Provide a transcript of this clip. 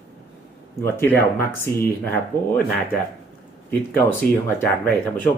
งวดที่แล้วมักซีนะครับโอ้ยน่าจะ ติด94ของอาจารย์ไว้ท่านผู้ชม